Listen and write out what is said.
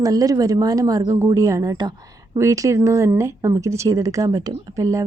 നല്ലൊരു വരുമാന മാർഗം കൂടിയാണ് കേട്ടോ. വീട്ടിലിരുന്ന് തന്നെ നമുക്കിത് ചെയ്തെടുക്കാൻ പറ്റും. അപ്പോൾ എല്ലാവരും.